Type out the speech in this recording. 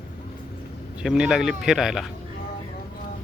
चिमणी लागली फिरायला.